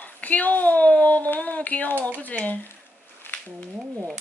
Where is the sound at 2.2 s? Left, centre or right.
Left.